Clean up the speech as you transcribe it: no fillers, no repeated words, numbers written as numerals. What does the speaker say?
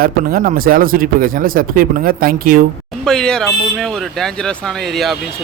Share பண்ணுங்கள். நம்ம சேலம் சுற்றி சேனலை சப்ஸ்கிரைப் பண்ணுங்கள். Thank you. மும்பையிலே ரொம்பவுமே ஒரு டேஞ்சரஸான ஏரியா அப்படின்னு.